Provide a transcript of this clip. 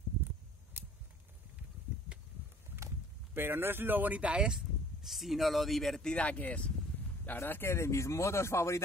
Pero no es lo bonita es, sino lo divertida que es. La verdad es que de mis motos favoritas.